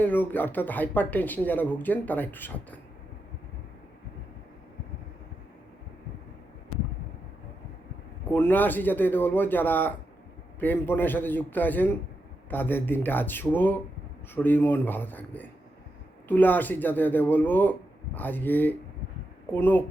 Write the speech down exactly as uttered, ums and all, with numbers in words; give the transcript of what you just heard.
রোগ অর্থাৎ hyper tension যারা ভুগছেন তারা একটু সাবধান। কন্যা রাশি জাতকদের বলবো, যারা প্রেম প্রণয়ের সাথে যুক্ত আছেন তাদের দিনটা আজ শুভ, শরীর মন ভালো থাকবে। তুলা রাশির জাতকদের বলবো, আজকে কোনো